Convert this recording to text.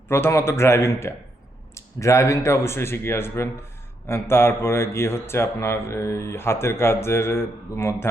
প্রথমত ড্রাইভিংটা অবশ্যই শিখে আসবেন। তারপরে গিয়ে হচ্ছে আপনার এই হাতের কাজের মধ্যে।